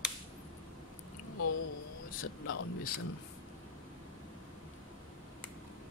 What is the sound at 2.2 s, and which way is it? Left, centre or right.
Speech, left.